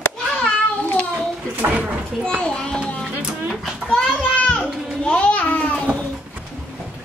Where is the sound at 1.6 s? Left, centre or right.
Right.